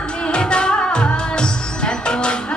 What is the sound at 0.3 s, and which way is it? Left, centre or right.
Music, left.